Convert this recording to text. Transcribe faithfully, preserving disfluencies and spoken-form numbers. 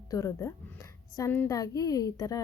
ತುರಿದು ಸಣ್ಣದಾಗಿ ಈ ಥರ.